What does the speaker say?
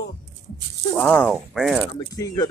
Wow, man. I'm the king of